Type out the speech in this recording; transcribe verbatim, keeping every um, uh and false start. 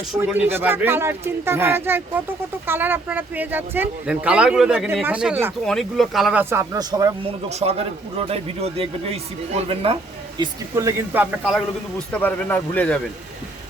করে নিতে পারবেন। কালার চিন্তা করা হ্যাঁ। যায় কত কত কালার আপনারা পেয়ে যাচ্ছেন। দেন কালারগুলো দেখেন, এখানে কিন্তু অনেকগুলো কালার আছে। আপনারা সবাই মনোযোগ সহকারে পুরোটাই ভিডিও দেখবেন, কেউ স্কিপ করবেন না। স্কিপ করলে কিন্তু আপনার কালারগুলো কিন্তু বুঝতে পারবেন না আর ভুলে যাবেন।